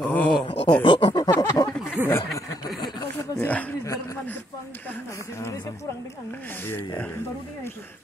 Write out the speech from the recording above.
Bahasa Inggris, Jerman, Jepang, bahasa Indonesia kurang dengan. Iya. Baru dia itu.